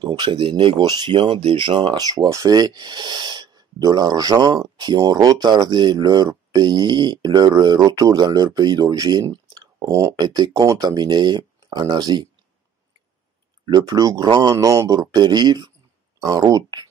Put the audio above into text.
Donc c'est des négociants, des gens assoiffés de l'argent qui ont retardé leur pays, leur retour dans leur pays d'origine, ont été contaminés en Asie. Le plus grand nombre périrent en route.